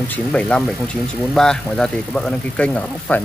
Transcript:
0975 709 943. Ngoài ra thì các bác ấn đăng ký kênh ở góc phải.